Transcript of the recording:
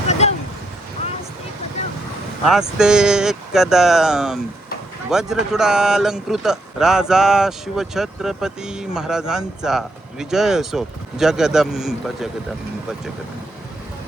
कदम. आस्ते कदम. वज्रचुडालंकृत राजा शिवछत्रपती महाराजांचा विजय असो. जगदंब जगदंब जगदंब.